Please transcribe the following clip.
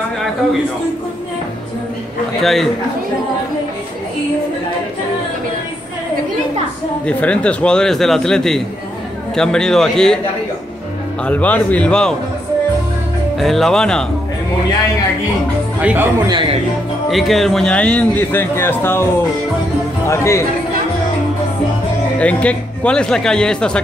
Aquí hay diferentes jugadores del Atleti que han venido aquí al Bar Bilbao, en La Habana. El Muniain aquí. Ha estado Muniain aquí. Iker Muniain dicen que ha estado aquí. ¿Cuál es la calle esta?